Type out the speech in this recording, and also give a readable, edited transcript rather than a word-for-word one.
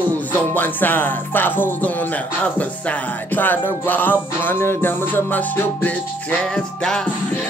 On one side, 5 hoes on the other side. Try to rob one of them, it's a must your bitch ass die.